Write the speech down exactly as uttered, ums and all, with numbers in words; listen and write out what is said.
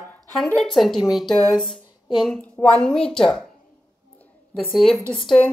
hundred centimeters in one meter. The safe distance.